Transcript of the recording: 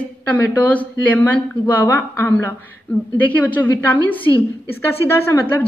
Tomatoes, lemon, guava, आंवला। देखिए बच्चों, विटामिन सी, इसका सीधा सा मतलब।